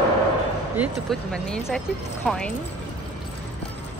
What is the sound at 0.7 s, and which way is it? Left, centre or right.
Speech, centre.